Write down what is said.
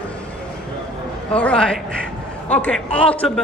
All right. Okay, ultimate.